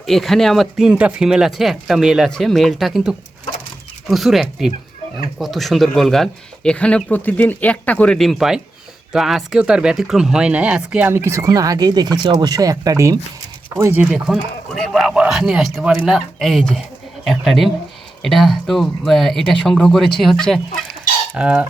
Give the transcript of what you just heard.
এখানে আমার তিনটা ফিমেল আছে, একটা মেল আছে। মেলটা কিন্তু প্রচুর অ্যাক্টিভ এবং কত সুন্দর গোলগাল। এখানে প্রতিদিন একটা করে ডিম পায়। তো আজকেও তার ব্যতিক্রম হয় নাই। আজকে আমি কিছুক্ষণ আগেই দেখেছি অবশ্য একটা ডিম। ওই যে দেখুন, ওরে বাবা, নিয়ে আসতে পারি না। এই যে একটা ডিম, এটা তো এটা সংগ্রহ করেছি হচ্ছে।